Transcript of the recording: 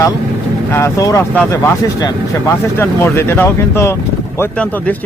চৌরাস্তা যে bus stand, সে bus stand মসজিদ, এটাও কিন্তু অত্যন্ত দৃষ্টি।